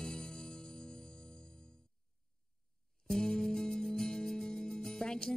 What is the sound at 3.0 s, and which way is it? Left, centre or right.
Music, centre.